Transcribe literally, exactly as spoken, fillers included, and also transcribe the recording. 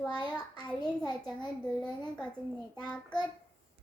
좋아요, 알림 설정을 누르는 것입니다. 끝.